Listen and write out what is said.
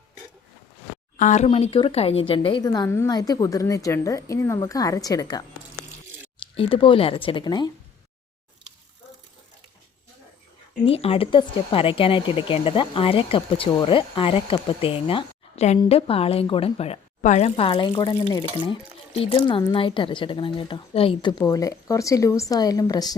6 മണിക്കൂർ കഴിഞ്ഞിട്ടുണ്ട്. ഇത് നന്നായിട്ട് കുതിർന്നിട്ടുണ്ട്. ഇനി നമുക്ക് അരച്ചെടുക്കാം. ഇതുപോലെ അരച്ചെടുക്കണേ. ഇനി അടുത്ത സ്റ്റെപ്പ് അരയ്ക്കാനായിട്ട് എടുക്കേണ്ടത് അര കപ്പ് ചോറ്, അര കപ്പ് തേങ്ങ, 2 പാളയംകോടൻ പഴം. പഴം പാളയംകോടൻ തന്നെ എടുക്കണേ. ഇതും നന്നായിട്ട് അരച്ചെടുക്കണം കേട്ടോ. ഇതുപോലെ കുറച്ച് ലൂസായാലും പ്രശ്നം.